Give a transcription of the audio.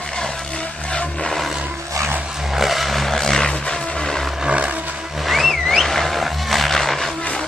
(no speech)